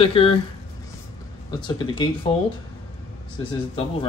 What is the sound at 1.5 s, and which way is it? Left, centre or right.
Speech, centre.